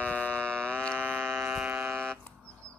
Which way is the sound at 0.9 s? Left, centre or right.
Right.